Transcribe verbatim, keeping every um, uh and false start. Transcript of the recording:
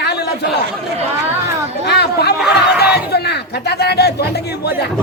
ஆள் இல்ல சொல்ல. ஆ, பாம்பு கூட அவன் தான் வைக்க சொன்னான். கத்தாதாடே தொண்டைக்கு போதா.